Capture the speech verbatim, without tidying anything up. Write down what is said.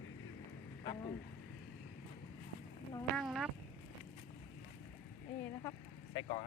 ครับ กำลังนั่งนะครับ นี่นะครับ ไส้กรอก